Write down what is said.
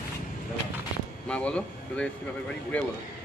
মা বলো, চলে এসেছি বাপের বাড়ি, ঘুরে বলো।